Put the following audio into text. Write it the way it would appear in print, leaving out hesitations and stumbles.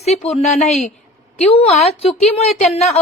पूर्ण नाही किंवा चुकीमुळे त्यांना.